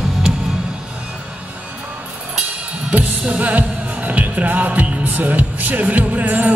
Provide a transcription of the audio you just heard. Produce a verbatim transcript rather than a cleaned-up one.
Bez tebe netrápím se, vše v dobrém.